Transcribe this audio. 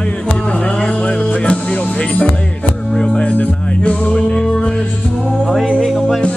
Jimmy said you play the piano. He don't care. His legs hurt real bad tonight. Oh, he gonna play.